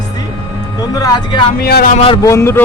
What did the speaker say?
বন্ধুরা, আজকে আমি আর আমার বন্ধুটো।